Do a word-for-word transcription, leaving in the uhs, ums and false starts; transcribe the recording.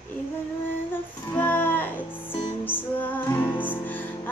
Even when the fight seems lost.